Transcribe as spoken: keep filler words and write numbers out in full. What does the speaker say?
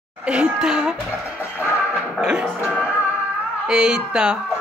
Eita. Eita.